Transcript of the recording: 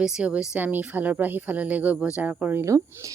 বেছি অৱশ্যে আমি ইফালৰ পৰা সিফাললৈ গৈ বজাৰ কৰিলোঁ।